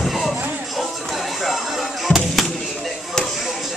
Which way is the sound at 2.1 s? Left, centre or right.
Left.